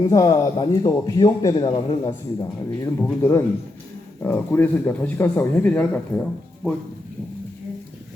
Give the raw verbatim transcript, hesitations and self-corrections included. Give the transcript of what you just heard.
공사 난이도 비용 때문에 아마 그런 것 같습니다. 이런 부분들은 어, 군에서 이제 도시가스하고 협의를 해야 할 것 같아요. 뭐.